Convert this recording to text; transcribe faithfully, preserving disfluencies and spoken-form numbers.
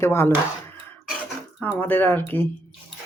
ভালো, আমাদের আর কি।